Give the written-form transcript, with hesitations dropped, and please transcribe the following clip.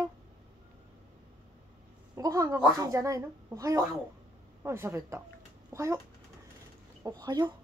ご飯が欲しいんじゃないの？おはよう。あ、喋った。おはよう。おはよう。